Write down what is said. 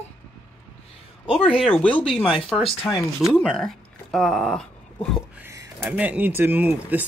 Over here will be my first time bloomer. I might need to move this